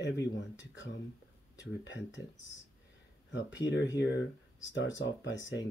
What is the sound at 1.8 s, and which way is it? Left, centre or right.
Speech, left.